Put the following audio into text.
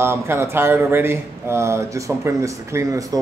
I'm kind of tired already, just from putting this, cleaning the stove.